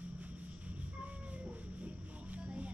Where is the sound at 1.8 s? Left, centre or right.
Right.